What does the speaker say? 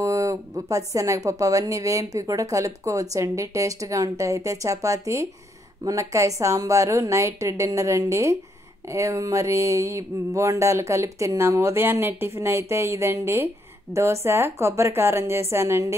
పచ్చిశనగపప్పు అవన్నీ వేంపి కూడా కలుపుకోవచ్చండి, టేస్ట్గా ఉంటాయి. అయితే చపాతీ, మునక్కాయ సాంబారు నైట్ డిన్నర్ అండి. మరి ఈ బోండాలు కలిపి తిన్నాము. ఉదయాన్నే టిఫిన్ అయితే ఇదండి, దోశ కొబ్బరి కారం చేశానండి.